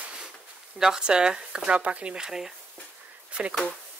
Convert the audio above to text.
Ik dacht, ik heb nou een paar keer niet meer gereden. Vind ik cool.